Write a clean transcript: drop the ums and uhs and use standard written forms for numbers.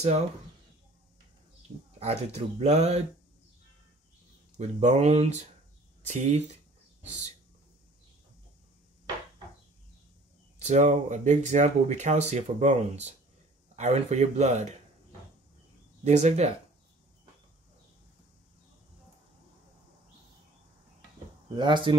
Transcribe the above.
Itself, either through blood, with bones, teeth. So a big example will be calcium for bones, iron for your blood, things like that. Last thing.